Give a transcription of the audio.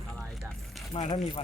อะไรจัด มาถ้ามี